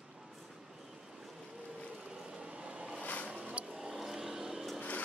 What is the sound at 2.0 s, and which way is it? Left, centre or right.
Boat, right.